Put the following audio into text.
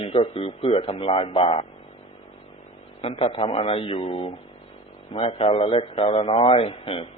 ก็คือเพื่อทำลายบาป นั้นถ้าทำอะไรอยู่ แม้คราวละเล็กคราวละน้อย